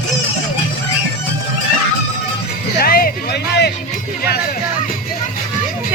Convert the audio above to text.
नाही, वहिनी.